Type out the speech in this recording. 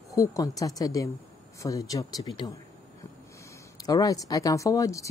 who contacted them for the job to be done. All right, I can forward to